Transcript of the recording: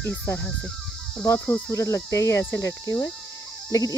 इस तरह से, और बहुत खूबसूरत लगते हैं ये ऐसे लटके हुए। लेकिन।